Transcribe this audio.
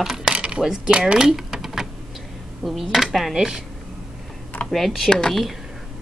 Was Gary, Luigi Spanish, Red Chili,